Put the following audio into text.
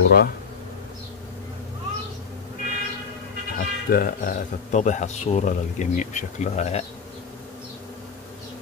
حتى تتضح الصورة للجميع بشكل رائع.